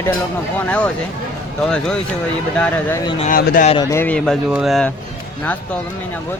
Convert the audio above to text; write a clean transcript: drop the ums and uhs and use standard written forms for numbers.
લોકનો phone આવ્યો છે, તો હવે જોઈશું એ બધા હારે જ આવીને આ બધા હારે દેવી બાજુ હવે નાસ્તો ગમે ત્યાં.